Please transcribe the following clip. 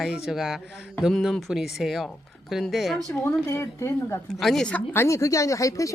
사이즈가 넘는 분이세요. 그런데 35는 되는 것 같은데. 아니 그게 아니고 하이패션.